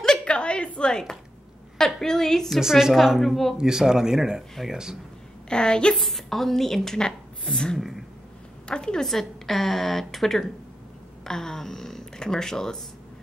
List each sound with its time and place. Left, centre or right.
0.2 s a sound: left
2.0 s a woman's voice: centre
2.5 s a woman's voice: centre
3.5 s speech: centre
5.5 s a woman's voice: left
5.9 s a woman's voice: centre
8.6 s a woman's voice: left
9.0 s a woman's voice: centre